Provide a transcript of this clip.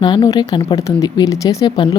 నా నోరే కనపడుతుంది. వీళ్ళు చేసే పనులు.